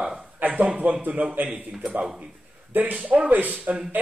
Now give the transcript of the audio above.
I don't want to know anything about it. There is always an